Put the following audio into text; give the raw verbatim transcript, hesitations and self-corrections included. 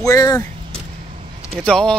Where it's all.